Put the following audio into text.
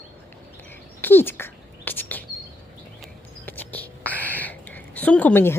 Кітька, кітьки. Кітьки. Сумку мені.